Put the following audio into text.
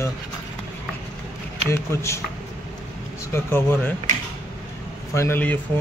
ये कुछ इसका कवर है। फाइनली ये फ़ोन।